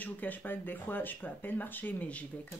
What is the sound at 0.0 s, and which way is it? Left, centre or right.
Speech, left.